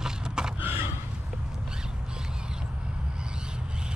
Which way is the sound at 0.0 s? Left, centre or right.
Centre.